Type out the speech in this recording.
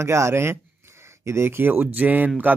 के आ रहे हैं। ये देखिए उज्जैन का।